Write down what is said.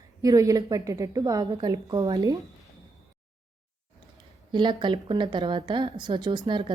ఈ రొయ్యలకు పట్టేటట్టు బాగా కలుపుకోవాలి. ఇలా కలుపుకున్న తర్వాత సో చూస్తున్నారు కదా.